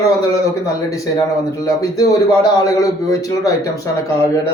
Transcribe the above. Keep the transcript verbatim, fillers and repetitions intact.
വന്നുള്ളത് നോക്കി, നല്ല ഡിസൈനാണ് വന്നിട്ടുള്ളത്. അപ്പോൾ ഇത് ഒരുപാട് ആളുകൾ ഉപയോഗിച്ചുള്ള ഐറ്റംസ് ആണ് കാവ്യയുടെ.